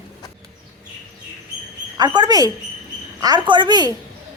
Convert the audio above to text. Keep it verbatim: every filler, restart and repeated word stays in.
আর করবি? আর করবি?